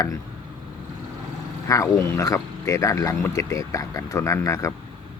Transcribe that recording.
5 องค์นะครับ แต่ด้านหลังมันจะแตกต่างกันเท่านั้นนะครับ